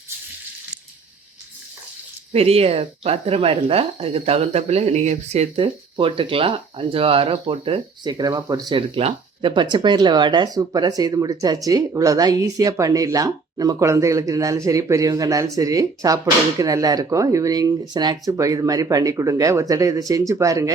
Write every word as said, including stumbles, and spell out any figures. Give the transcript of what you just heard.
பெரிய பாத்திரமாக இருந்தால் அதுக்கு தகுந்தப்பில் நீங்கள் சேர்த்து போட்டுக்கலாம். அஞ்சோ ஆறோ போட்டு சீக்கிரமாக பொரிச்சு எடுக்கலாம். இந்த பச்சை பயிரில் வடை சூப்பராக செய்து முடிச்சாச்சு. இவ்வளோதான், ஈஸியாக பண்ணிடலாம். நம்ம குழந்தைகளுக்குனாலும் சரி பெரியவங்கனாலும் சரி சாப்பிட்றதுக்கு நல்லா இருக்கும். ஈவினிங் ஸ்நாக்ஸு இது மாதிரி பண்ணி கொடுங்க. ஒரு தடவை இதை செஞ்சு பாருங்கள்.